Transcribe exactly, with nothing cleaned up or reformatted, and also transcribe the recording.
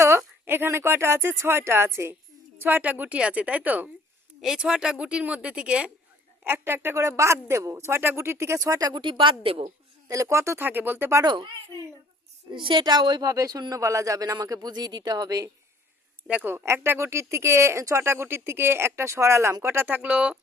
তো এখানে কয়টা আছে? ছয়টা আছে, ছয়টা গুটি আছে, তাই তো? এই ছয়টা গুটির মধ্যে থেকে একটা একটা করে বাদ দেব, ছয়টা গুটির থেকে ছয়টা গুটি বাদ দেব, তাহলে কত থাকে বলতে পারো? সেটা ওইভাবে শূন্য বলা যাবে না, আমাকে বুঝিয়ে দিতে হবে। দেখো, একটা গুটির থেকে ছটা গুটির থেকে একটা সরালাম, কটা থাকলো?